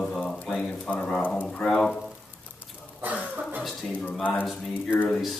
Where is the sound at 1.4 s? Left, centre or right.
Centre.